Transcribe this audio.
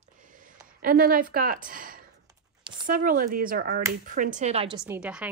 And then I've got several of these are already printed. I just need to hang